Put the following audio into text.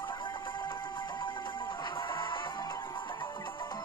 (no speech)